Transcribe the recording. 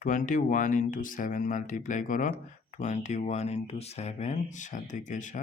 21 into 7 multiply goro, 21 into 7, 7 eke 7,